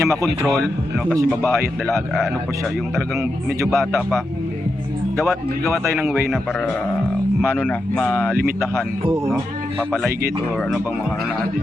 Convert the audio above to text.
Niya makontrol, no, kasi babae at dalaga, ano po siya, yung talagang medyo bata pa. Gawa tayo ng way na para mano na malimitahan, no? Papalaygit or ano bang mga ano natin.